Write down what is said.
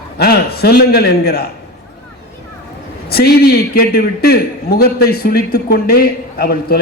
சொல்லுங்கள் என்கிறார். செய்தியை கேட்டுவிட்டு முகத்தை சுளித்துக் கொண்டே அவள்.